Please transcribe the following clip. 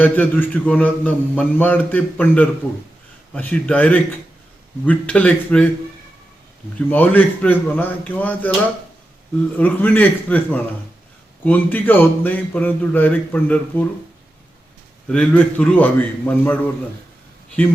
याच्या दृष्टिकोनातनं मनमाड ते पंढरपूर अशी डायरेक्ट विठ्ठल एक्सप्रेस, तुमची माऊली एक्सप्रेस म्हणा किंवा त्याला रुक्मिणी एक्सप्रेस म्हणा, कोणती का होत नाही, परंतु डायरेक्ट पंढरपूर रेल्वे सुरू व्हावी मनमाडवरनं ही.